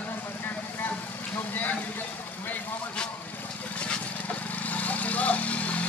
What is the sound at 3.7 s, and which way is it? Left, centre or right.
Vehicle, left.